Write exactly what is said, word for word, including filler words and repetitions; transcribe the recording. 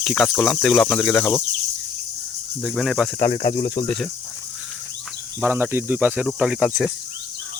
কি কাজ করলাম সেগুলো আপনাদেরকে দেখাবো। দেখবেন এই পাশে টালির কাজগুলো চলতেছে। বারান্দাটির দুই পাশে রূপটালির কাজ শেষ।